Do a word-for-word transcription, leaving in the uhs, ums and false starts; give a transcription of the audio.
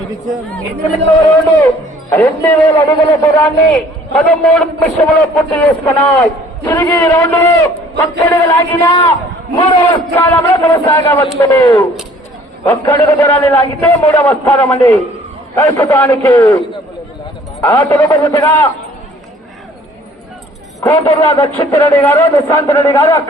ఎనిమిదవ రౌండ్ రెండు వేల అడుగుల దూరాన్ని పదమూడు నిమిషంలో పూర్తి చేసుకున్నాయి. తిరిగి ఈ రౌండ్ ఒక్కడుగు లాగినా మూడవ స్థానంలో కొనసాగవచ్చు. ఒక్కడుగు దూరాన్ని లాగితే మూడవ స్థానం అండి ప్రస్తుతానికి. ఆ తదుపరిగా కూతుర్ల దక్షిత్ రెడ్డి గారు, నిశాంత్ రెడ్డి గారు.